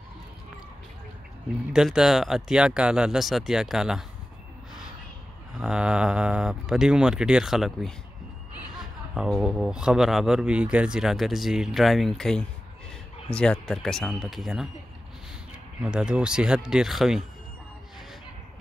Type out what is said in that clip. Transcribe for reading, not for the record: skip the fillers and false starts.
دلته 80 کاله، 10 80 کاله، په دې عمر کې ډېر خلک وي او ښه برابر وي، ګرځي راګرځي، driving کوي زیات تر کسان پکې که نه، نو د دوی صحت ډېر ښه وي.